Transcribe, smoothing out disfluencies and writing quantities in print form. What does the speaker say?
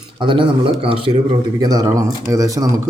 അതന്നെ നമ്മൾ കാർഷികയിൽ പ്രവർത്തിപ്പിക്കാൻ ധാരാളമാണ്. ഏകദേശം നമുക്ക്.